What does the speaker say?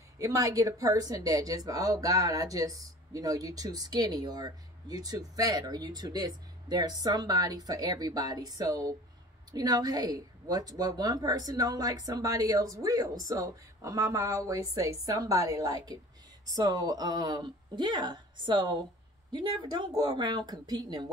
It might get a person that just, oh God, I just, you know, you're too skinny or you too fat or you too this. There's somebody for everybody. So, you know, hey, what one person don't like, somebody else will. So my mama always say somebody like it. So, yeah. So you never, don't go around competing and